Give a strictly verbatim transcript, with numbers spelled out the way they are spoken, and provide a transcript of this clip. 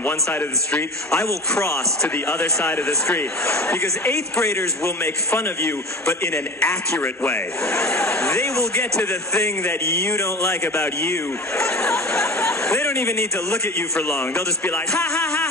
One side of the street, I will cross to the other side of the street because eighth graders will make fun of you, but in an accurate way. They will get to the thing that you don't like about you. They don't even need to look at you for long. They'll just be like, ha ha ha.